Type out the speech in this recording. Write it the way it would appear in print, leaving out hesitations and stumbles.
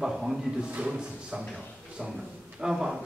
把皇帝的手指伤了，然后把。